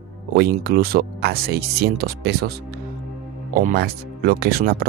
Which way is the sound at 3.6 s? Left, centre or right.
Right.